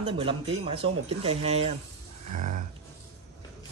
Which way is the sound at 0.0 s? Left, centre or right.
Centre.